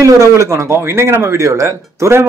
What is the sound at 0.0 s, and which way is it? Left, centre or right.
Speech, right.